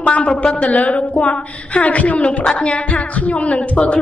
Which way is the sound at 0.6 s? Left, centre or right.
Left.